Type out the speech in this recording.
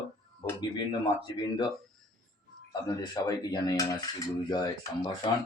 ভগ্নীবৃন্দ, মাতৃবৃন্দ, আপনাদের সবাইকে জানাই আমার শ্রী গুরু জয় সম্ভাষণ।